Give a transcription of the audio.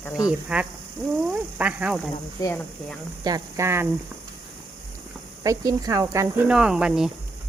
พี่ผัก โอ้ย ปลาเฮาบัด น้ำแช่น้ำแข็ง จัดการ ไปกินข้าวกันพี่น้องบัดนี้